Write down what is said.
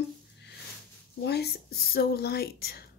Why is it so light?